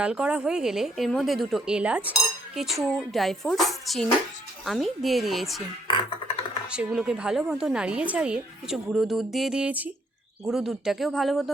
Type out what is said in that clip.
জাল করা হয়ে গেলে এর মধ্যে দুটো এলাচ, কিছু ড্রাই ফ্রুটস, চিনি আমি দিয়ে দিয়েছি। সেগুলোকে ভালো মতো নাড়িয়ে চাড়িয়ে কিছু গুঁড়ো দুধ দিয়ে দিয়েছি। গুঁড়ো দুধটাকেও ভালো মতো।